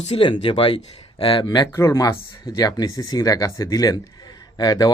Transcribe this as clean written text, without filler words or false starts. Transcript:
বলছিলেন যে ভাই ম্যাকরোল মাছ যে আপনি চিচিংড়া গাছে দিলেন, দেওয়ার।